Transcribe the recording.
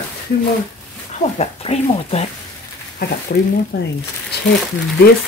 Two more. Oh, I got three more things. I got three more things. Check this.